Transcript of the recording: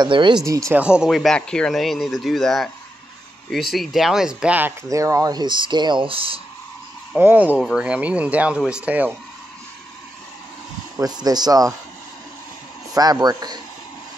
There is detail all the way back here, and they didn't need to do that. You see, down his back, there are his scales all over him, even down to his tail. With this fabric.